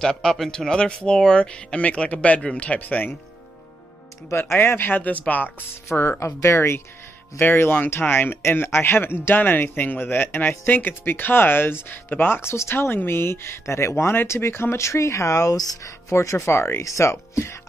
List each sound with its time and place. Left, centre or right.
0.0 s speech: centre; by 3.1 s left
4.6 s speech: left
5.9 s speech: left
6.2 s speech: left
7.4 s speech: left
8.4 s speech: left
10.7 s speech: left
12.4 s speech: left
16.5 s speech: left
16.8 s speech: left